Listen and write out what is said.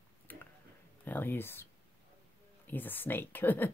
Well, he's a snake.